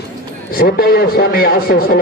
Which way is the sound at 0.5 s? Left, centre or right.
Left.